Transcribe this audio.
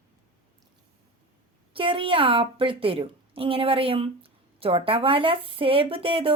ചെറിയ ആപ്പിൾ തരൂ, ഇങ്ങനെ പറയും. ചോട്ടാവാല സേബ് ദേ.